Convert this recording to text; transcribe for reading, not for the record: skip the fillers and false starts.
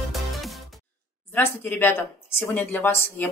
Здравствуйте, ребята! Сегодня для вас я